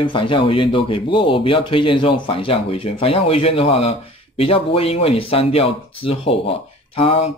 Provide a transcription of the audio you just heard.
反向回圈都可以。不过我比较推荐是用反向回圈。反向回圈的话呢，比较不会因为你删掉之后哈，它。